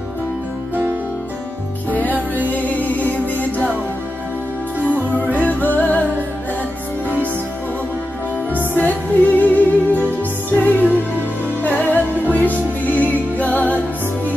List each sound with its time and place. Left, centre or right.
2.1 s music: right
2.7 s music: left
5.4 s music: left
8.7 s music: left